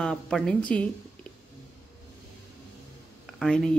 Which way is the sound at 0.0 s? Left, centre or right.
Centre.